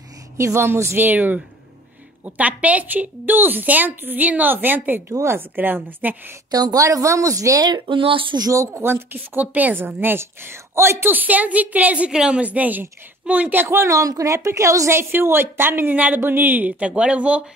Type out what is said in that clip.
E vamos ver o tapete, 292 gramas, né? Então agora vamos ver o nosso jogo, quanto que ficou pesando, né, gente? 813 gramas, né, gente? Muito econômico, né? Porque eu usei fio 8, tá, meninada bonita? Agora eu vou